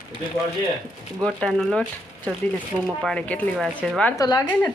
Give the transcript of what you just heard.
ગોટાનો લોટ જો દિનેશ બૂમો પાડે, કેટલી વાર છે? વાર તો લાગે ને.